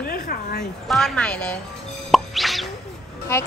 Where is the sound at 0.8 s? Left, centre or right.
Centre.